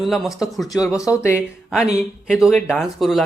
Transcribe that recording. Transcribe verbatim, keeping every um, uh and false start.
मस्त खुर्चीवर बसवते आणि हे दोघे डान्स करू लागतात.